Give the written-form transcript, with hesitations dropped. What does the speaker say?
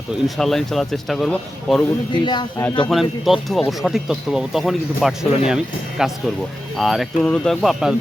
তো ইনশাল্লাহ চেষ্টা করব পরবর্তী যখন আমি তথ্য পাবো, সঠিক তথ্য পাবো, তখনই কিন্তু পাটশোলা নিয়ে আমি কাজ করব। আর একটা অনুরোধ রাখবো, আপনার।